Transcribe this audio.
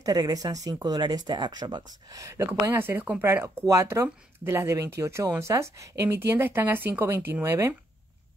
Te regresan $5 de extra bucks. Lo que pueden hacer es comprar 4 de las de 28 onzas. En mi tienda están a $5.29.